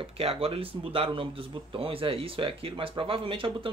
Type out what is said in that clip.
Porque agora eles mudaram o nome dos botões, é isso, é aquilo, mas provavelmente é o botão.